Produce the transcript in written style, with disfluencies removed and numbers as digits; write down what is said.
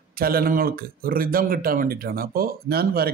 ചലനങ്ങൾക്ക് ഒരു റിതം കിട്ടാൻ വേണ്ടിയിട്ടാണ്. അപ്പോൾ ഞാൻ.